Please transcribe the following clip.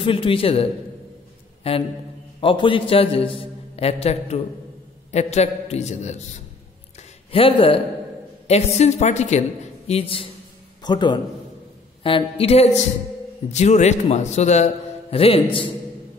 Repel to each other and opposite charges attract to each other. Here the exchange particle is photon and it has zero rest mass, so the range